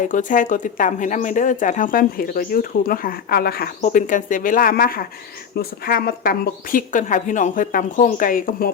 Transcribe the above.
กดแชร์กดติดตามให้นำเด้อจากทางแฟนเพจแล้วก็ YouTube เนาะค่ะเอาละค่ะบ่เป็นการเสียเวลามากค่ะหนูสภาพมาตำบักพริกกันค่ะพี่น้องค่อยตำโครงไก่กับหัว